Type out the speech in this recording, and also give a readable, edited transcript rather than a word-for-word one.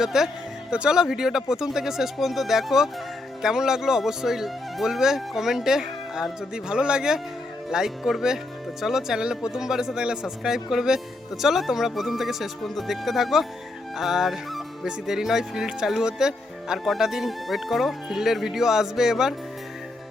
ভিডিওতে। তো চলো ভিডিওটা প্রথম থেকে শেষ পর্যন্ত দেখো, কেমন লাগলো অবশ্যই বলবে কমেন্টে, আর যদি ভালো লাগে লাইক করবে। তো চলো চ্যানেলে প্রথমবার এসে থাকলে সাবস্ক্রাইব করবে। তো চলো তোমরা প্রথম থেকে শেষ পর্যন্ত দেখতে থাকো, আর বেশি দেরি নয় ফিল্ড চালু হতে, আর কটা দিন ওয়েট করো, ফিল্ডের ভিডিও আসবে এবার।